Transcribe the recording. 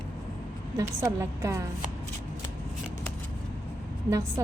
นักษัตรกา นัก